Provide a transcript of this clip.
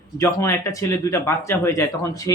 যখন একটা ছেলে দুইটা বাচ্চা হয়ে যায় তখন সে।